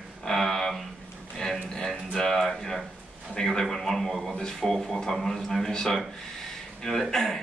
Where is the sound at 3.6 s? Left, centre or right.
Centre.